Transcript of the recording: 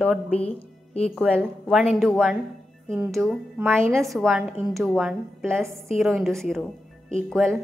Dot B equal 1 into 1 into minus 1 into 1 plus 0 into 0 equal.